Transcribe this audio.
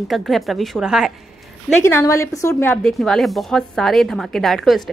का गृह प्रवेश हो रहा है। लेकिन आने वाले एपिसोड में आप देखने वाले हैं बहुत सारे धमाकेदार ट्विस्ट।